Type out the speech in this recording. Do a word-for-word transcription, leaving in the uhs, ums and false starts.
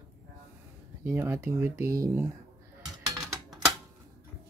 Yan yung ating butane.